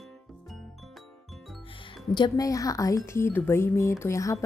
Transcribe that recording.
जब मैं यहाँ आई थी दुबई में तो यहाँ पर।